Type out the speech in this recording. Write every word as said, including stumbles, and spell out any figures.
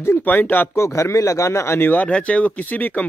Point आपको घर में लगाना अनिवार्य है, चाहे वो किसी भी कंपनी।